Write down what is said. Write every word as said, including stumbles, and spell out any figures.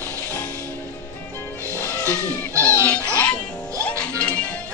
就是你画的那种形象啊，我没。